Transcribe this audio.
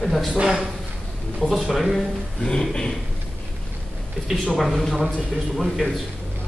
Εντάξει, τώρα ποδόσφαιρο είναι. Ευτύχησε ο Παναιτωλικός να βάλει τις ευκαιρίες του γκολ και κέρδισε.